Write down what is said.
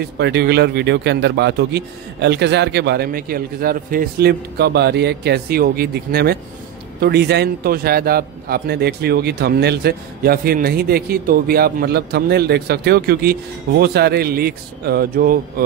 इस particular video के अंदर बात होगी अल्कज़ार के बारे में कि अल्कज़ार फेसलिफ्ट कब आ रही है, कैसी होगी दिखने में। तो डिज़ाइन तो शायद आपने देख ली होगी थंबनेल से, या फिर नहीं देखी तो भी आप मतलब थंबनेल देख सकते हो, क्योंकि वो सारे लीक्स जो